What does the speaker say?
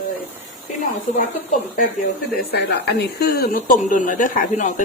พี่น้องสุว่าก็ต้มแป๊บเดียวคือเดี๋ยวใส่ละอันนี้คือหนูต้มดุนแล้วเด้อค่ะพี่น้อง.